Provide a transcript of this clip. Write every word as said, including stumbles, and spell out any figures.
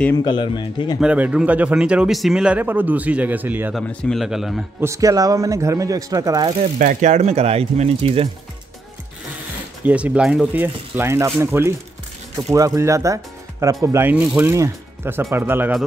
Same colour में है, ठीक है। मेरा बेडरूम का जो फर्नीचर वो भी सिमिलर है, पर वो दूसरी जगह से लिया था मैंने सिमिलर कलर में। उसके अलावा मैंने घर में जो एक्स्ट्रा कराया था, बैकयार्ड में कराई थी मैंने चीज़ें। ये ऐसी ब्लाइंड होती है, ब्लाइंड आपने खोली तो पूरा खुल जाता है, अगर आपको ब्लाइंड नहीं खोलनी है तो ऐसा पर्दा लगा दो।